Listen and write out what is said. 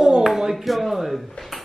Oh my god.